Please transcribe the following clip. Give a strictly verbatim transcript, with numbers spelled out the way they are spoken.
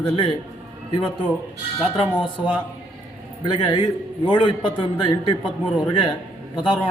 ದಲ್ಲಿ ಇವತ್ತು ಜಾತ್ರಾ ಮಹೋತ್ಸವ ಬೆಳಗ್ಗೆ ಐ ಏಳು ಇಪ್ಪತ್ತರಿಂದ ಎಂಟು ಇಪ್ಪತ್ತ್ಮೂರವರೆಗೆ ರಥಾರೋಹಣ.